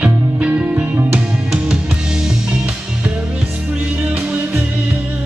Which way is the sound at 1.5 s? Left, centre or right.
Centre.